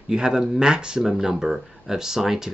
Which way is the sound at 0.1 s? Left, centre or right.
Centre.